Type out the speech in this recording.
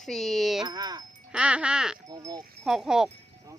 4 55 55 66 66